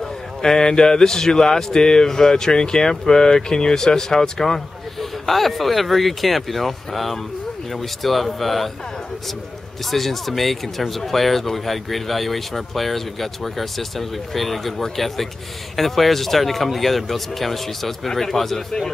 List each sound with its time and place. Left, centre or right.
0.0 s speech: centre
5.2 s speech: centre
9.8 s speech: centre